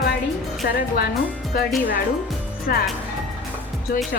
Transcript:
વાળી સરગવાનું કઢીવાળું શાક જોઈ.